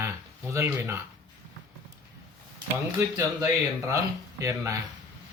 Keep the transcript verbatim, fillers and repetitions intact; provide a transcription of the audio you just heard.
முதல் வினா, பங்குச் சந்தை என்றால் என்ன?